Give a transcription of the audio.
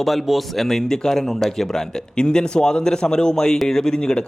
Gopal boss എന്ന ഇന്ത്യക്കാരൻ ഉണ്ടാക്കിയ ബ്രാൻഡ്. ഇന്ത്യൻ സ്വാതന്ത്ര്യ സമരവുമായി ഇഴപിരിഞ്ഞു കിടക്കുന്ന.